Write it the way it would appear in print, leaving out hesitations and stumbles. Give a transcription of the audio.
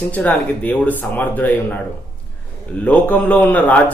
రక్షించడానికి దేవుడు సమర్థుడై ఉన్నాడు. లోకంలో ఉన్న రాజ్య.